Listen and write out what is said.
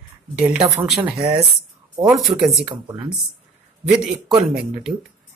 Delta function has all frequency components with equal magnitude.